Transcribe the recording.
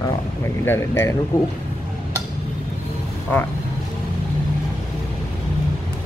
Đó, mình để là nút cũ. Đó.